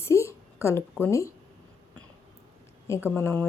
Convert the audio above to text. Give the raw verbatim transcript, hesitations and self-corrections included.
కలుపుకొని ఇంకా మనం.